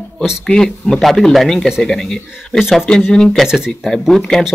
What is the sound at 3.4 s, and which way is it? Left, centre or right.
Speech, centre.